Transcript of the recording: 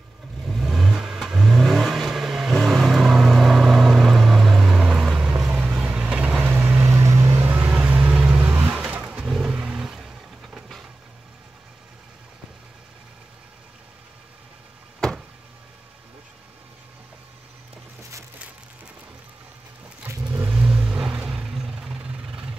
(no speech)